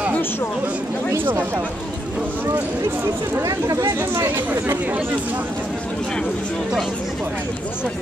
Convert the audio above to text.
Ну що?